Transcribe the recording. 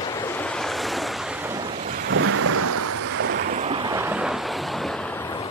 (no speech)